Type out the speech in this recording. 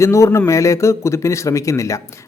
200-ന് മേലേക്ക് കുതിപ്പിന് ശ്രമിക്കുന്നില്ല.